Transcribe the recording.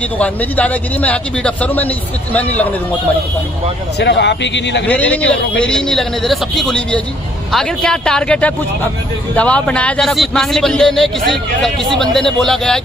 दुकान मेरी दादागिरी, मैं यहाँ की बीट अफसर हूँ, मैं नहीं लगने दूंगा तुम्हारी दुकान। सिर्फ आप ही की नहीं लगने, मेरी ही नहीं लगने दे रहे, सबकी खुली हुई है जी। आखिर क्या टारगेट है? कुछ दबाव बनाया जा रहा है, कुछ मांगने किसी बंदे ने बोला गया है।